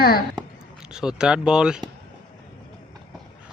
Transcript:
So third ball.